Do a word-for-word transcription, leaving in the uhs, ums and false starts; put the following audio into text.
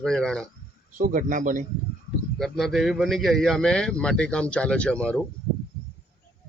ભાઈ રાણા. શું ઘટના બની? ઘટના તો એવી બની કે અહીંયા અમે માટીકામ ચાલે છે અમારું.